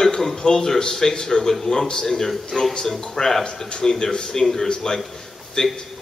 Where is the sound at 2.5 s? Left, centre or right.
Centre.